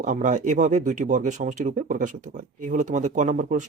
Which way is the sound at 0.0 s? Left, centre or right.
Right.